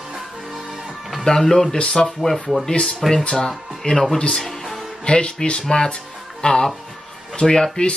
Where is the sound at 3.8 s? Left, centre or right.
Left.